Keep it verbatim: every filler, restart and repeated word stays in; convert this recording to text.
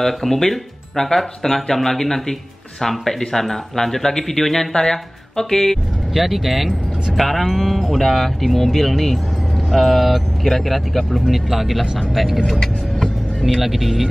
Ke mobil, berangkat setengah jam lagi nanti sampai di sana. Lanjut lagi videonya ntar ya. Oke. Jadi geng, sekarang udah di mobil nih. Kira-kira tiga puluh menit lagi lah sampai gitu. Ini lagi di